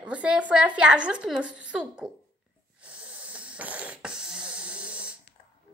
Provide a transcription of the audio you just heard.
Você foi afiar justo no suco?